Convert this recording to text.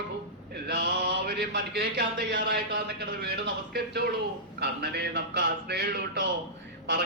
എല്ലാവരെയും അനുഗ്രഹിക്കാൻ തയ്യാറായിട്ടാണ് നിൽക്കുന്നത്. വീട് നമസ്കരിച്ചോളൂ. കണ്ണനെ നമുക്ക് ആശ്രയമുള്ളൂ കേട്ടോ.